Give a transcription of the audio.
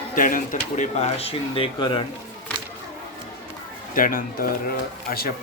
त्यानंतर पुढे पहा शिंदेकरण. त्यानंतर अशा.